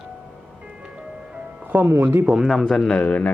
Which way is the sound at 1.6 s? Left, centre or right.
Right.